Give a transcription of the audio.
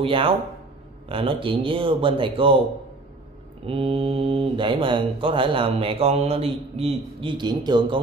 Giáo, nói chuyện với bên thầy cô để mà có thể là mẹ con đi di chuyển trường con.